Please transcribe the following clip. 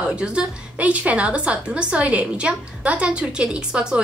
Ucuzdu ve hiç fena da sattığını söyleyemeyeceğim. Zaten Türkiye'de Xbox.